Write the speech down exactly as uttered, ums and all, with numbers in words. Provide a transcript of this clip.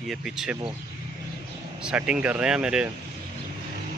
ये पीछे वो सेटिंग कर रहे हैं मेरे।